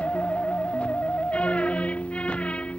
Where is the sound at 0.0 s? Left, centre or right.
Left.